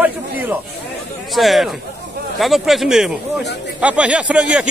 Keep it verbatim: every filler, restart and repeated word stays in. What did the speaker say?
Oito quilos. Certo. Tá no preço mesmo. Rapaz, e as franguinhas aqui?